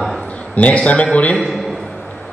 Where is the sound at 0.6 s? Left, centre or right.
Left.